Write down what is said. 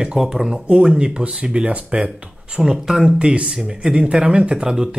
Coprono ogni possibile aspetto. Sono tantissime ed interamente tradotte.